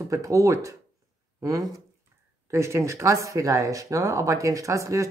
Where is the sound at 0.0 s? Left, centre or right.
Right.